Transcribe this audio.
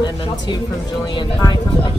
And then 2 from Julian Pie Company.